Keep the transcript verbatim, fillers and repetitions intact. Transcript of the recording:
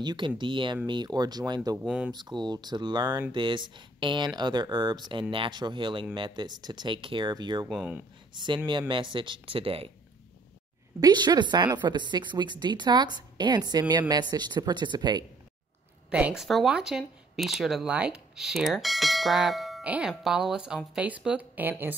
You can D M me or join the Womb School to learn this and other herbs and natural healing methods to take care of your womb. Send me a message today. Be sure to sign up for the six weeks detox and send me a message to participate. Thanks for watching. Be sure to like, share, subscribe, and follow us on Facebook and Instagram.